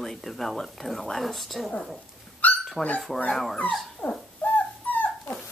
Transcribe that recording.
Developed in the last 24 hours.